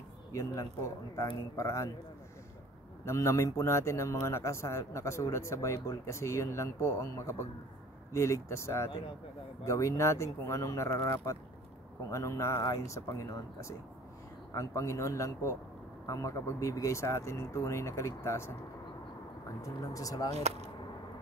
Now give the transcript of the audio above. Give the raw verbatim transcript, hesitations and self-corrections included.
Yun lang po ang tanging paraan. Namnamin po natin ang mga nakasa- nakasulat sa Bible kasi yun lang po ang makapagliligtas sa atin. Gawin natin kung anong nararapat, kung anong naaayon sa Panginoon, kasi ang Panginoon lang po ang makapagbibigay sa atin ng tunay na kaligtasan. Andyan lang siya sa langit.